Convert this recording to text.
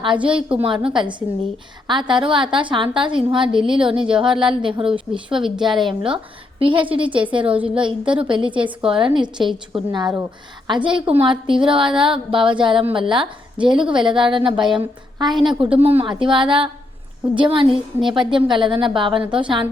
అజోయ్ కుమార్ను కలిసింది. ఆ తరువాత శాంతా సిన్హా ఢిల్లీలోని జవహర్లాల్ నెహ్రూ విశ్వవిద్యాలయంలో PhD చేసే రోజుల్లో ఇద్దరు పెళ్లి చేసుకోవాలని నిశ్చయించుకున్నారు. అజయ్ కుమార్ తీవ్రవాద భావజాలం వల్ల జైలుకు వెళతాడన్న భయం, ఆయన కుటుంబం అతివాద ఉద్యమ నేపథ్యం కలదన్న భావనతో శాంతా.